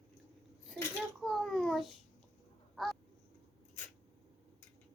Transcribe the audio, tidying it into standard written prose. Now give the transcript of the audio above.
Sıcak olmuş.